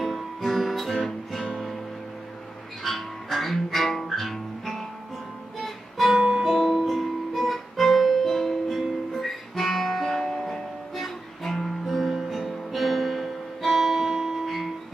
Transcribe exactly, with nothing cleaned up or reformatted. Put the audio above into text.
(no speech)